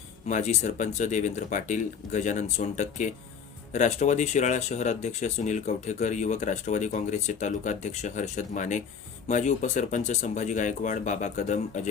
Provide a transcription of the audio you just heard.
माजी सरपंच देवेंद्र पाटील, गजानन सोनटक्के, राष्ट्रवादी शिराळा शहर अध्यक्ष सुनील कवठेकर, युवक राष्ट्रवादी काँग्रेसचे तालुका अध्यक्ष हर्षद माने, माजी उपसरपंच संभाजी गायकवाड, बाबा कदम, अजय.